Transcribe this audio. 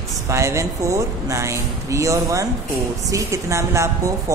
5 and 4 9, 3 और 1 4। सी कितना मिला आपको?